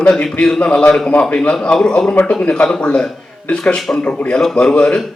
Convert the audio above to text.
அது இப்படி இருந்தால் நல்லா இருக்குமா அப்படின்னா அவர் மட்டும் கொஞ்சம் கதைக்குள்ள டிஸ்கஸ் பண்ணுறக்கூடிய அளவுக்கு வருவார்.